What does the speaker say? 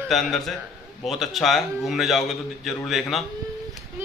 अंदर से बहुत अच्छा है, घूमने जाओगे तो जरूर देखना।